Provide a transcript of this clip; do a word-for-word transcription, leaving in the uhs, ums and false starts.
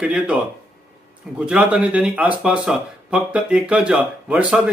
કરીએ તો ગુજરાત અને તેની આસપાસ ફક્ત એક જ વરસાદની.